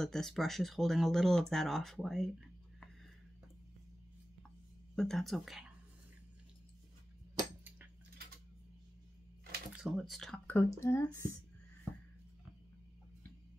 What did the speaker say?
That this brush is holding a little of that off-white, but that's okay. So let's top coat this.